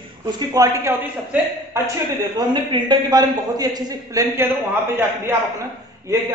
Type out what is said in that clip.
उसकी क्वालिटी क्या होती है, सबसे अच्छी होती है। तो हमने प्रिंटर के बारे में बहुत ही अच्छे से एक्सप्लेन किया था, वहां पे जाकर भी आप अपना ये।